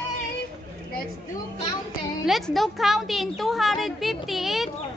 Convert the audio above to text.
Let's do counting. Let's do counting. 258.